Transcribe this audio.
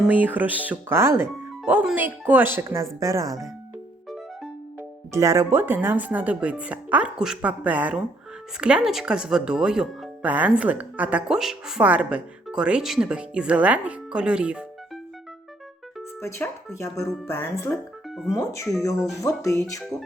Ми їх розшукали, повний кошик назбирали. Для роботи нам знадобиться аркуш паперу, скляночка з водою, пензлик, а також фарби коричневих і зелених кольорів. Спочатку я беру пензлик, вмочую його в водичку.